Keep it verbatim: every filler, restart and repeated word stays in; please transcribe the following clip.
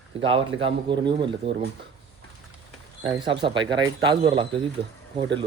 ते गावातले कामं करून येऊ म्हणलं तर मग. नाही, साफसफाई करा एक तासभर लागतो तिथं हॉटेल.